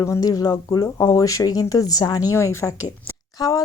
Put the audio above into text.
মন্দির ব্লগগুলো অবশ্যই কিন্তু জানিও এই ফাঁকে। খাওয়া।